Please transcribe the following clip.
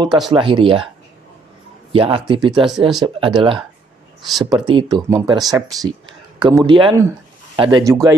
Fakultas lahiriah yang aktivitasnya adalah seperti itu, mempersepsi. Kemudian ada juga